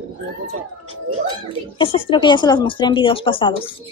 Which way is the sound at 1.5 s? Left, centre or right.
Centre.